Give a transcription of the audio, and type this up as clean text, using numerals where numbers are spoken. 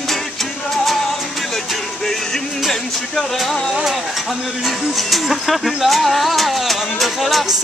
Kiram ile yüreğimden çıkara. Anarı düştü bilan.